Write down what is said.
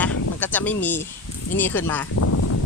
มันก็จะไม่มีนี่ขึ้นมา